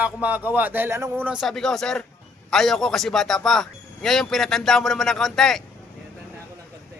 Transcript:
Ako magagawa dahil anong unang sabi ko, sir? Ayaw ko kasi bata pa. Ngayon pinatanda mo naman ng konti. Tinatanda ko ng konti.